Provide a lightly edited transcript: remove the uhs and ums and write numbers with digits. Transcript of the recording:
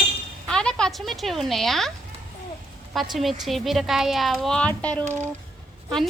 ఆడ పచ్చిమిర్చి ఉన్నాయా? పచ్చిమిర్చి, బీరకాయ, వాటరు.